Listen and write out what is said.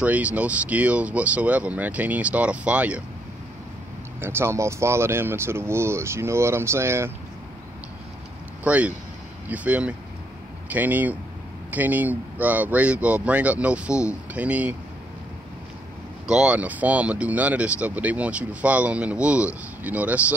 Trades, no skills whatsoever, man. Can't even start a fire. And talking about follow them into the woods. You know what I'm saying? Crazy. You feel me? Can't even raise or bring up no food. Can't even garden or farm or do none of this stuff, but they want you to follow them in the woods. You know, that's